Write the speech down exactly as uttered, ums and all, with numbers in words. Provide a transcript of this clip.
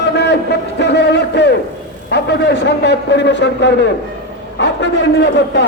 ন্যায় প্রতিষ্ঠা করার লক্ষ্যে আপনাদের সংবাদ পরিবেশন করবেন। আপনাদের নিরাপত্তা।